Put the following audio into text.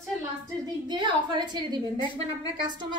লাস্টের দিক দিয়ে অফারে ছেড়ে দিবেন, দেখবেন আপনার কাস্টমার।